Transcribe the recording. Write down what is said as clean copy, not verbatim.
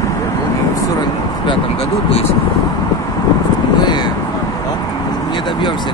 В 45 году, то есть мы не добьемся.